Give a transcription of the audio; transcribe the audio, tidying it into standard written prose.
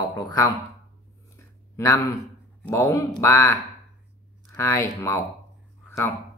Rồi 0 5 4 3 2 1 0.